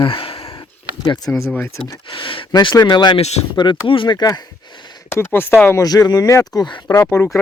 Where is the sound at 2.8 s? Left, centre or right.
Left.